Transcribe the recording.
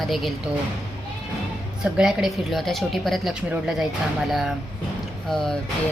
गेलतो, सगळ्याकडे फिरलो. आता शेवटी परत लक्ष्मी रोडला जायचं आम्हाला. ते.